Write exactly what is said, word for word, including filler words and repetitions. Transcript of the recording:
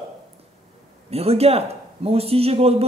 Mais regarde, moi aussi j'ai grosse.